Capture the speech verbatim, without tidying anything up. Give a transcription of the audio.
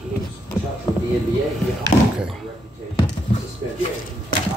Lose touch with the N B A. Okay. Reputation suspension.